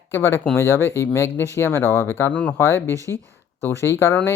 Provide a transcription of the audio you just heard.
একেবারে কমে যাবে এই ম্যাগনেসিয়ামের অভাবে, কারণ হয় বেশি। তো সেই কারণে।